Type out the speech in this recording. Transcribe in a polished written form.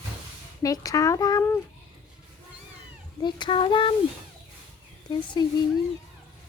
เด็กขาวดำ เด็กขาวดำเจสี